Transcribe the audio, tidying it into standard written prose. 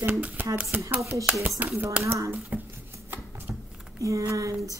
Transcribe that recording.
Had some health issues, something going on. And